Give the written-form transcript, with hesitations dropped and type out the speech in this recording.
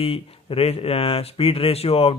The speed ratio of